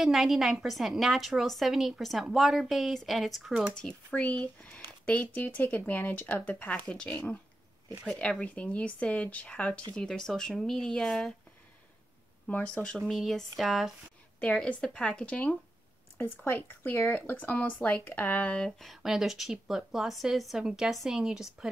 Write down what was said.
99% natural, 78% water-based, and it's cruelty-free. They do take advantage of the packaging. They put everything, usage, how to do their social media, more social media stuff. There is the packaging. It's quite clear. It looks almost like one of those cheap lip glosses. So I'm guessing you just put